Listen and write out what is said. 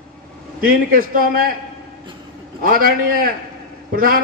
3 किस्तों में आदरणीय प्रधान।